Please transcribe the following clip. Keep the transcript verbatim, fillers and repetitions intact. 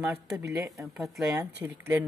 Mart'ta bile patlayan çeliklerin.